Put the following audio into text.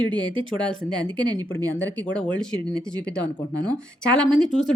షిరిడి అయితే చూడాల్సిందే. అందుకే నేను ఇప్పుడు మీ అందరికీ కూడా ఓల్డ్ షిరిడిని అయితే చూపిద్దాం అనుకుంటున్నాను. చాలా మంది చూస్తుంటారు.